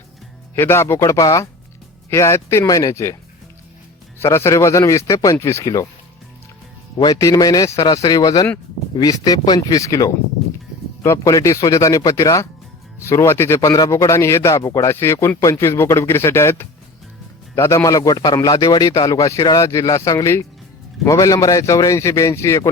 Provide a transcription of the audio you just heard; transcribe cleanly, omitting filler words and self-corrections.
हे 10 बोकड पहा, हे आहेत 3 महिन्याचे. सरासरी वजन 20 ते 25 किलो. वय 3 महिने, सरासरी वजन 20 ते 25 kilo. Top quality, Sojat आणि पतिरा. सुरुवातीचे 15 बोकड आणि हे 10 बोकड, असे एकूण 25 बोकड विक्रीसाठी आहेत. दादा मालक गोट फार्म, लादेवाडी, तालुका शिराळा, जिल्हा सांगली. मोबाईल नंबर आहे 8482.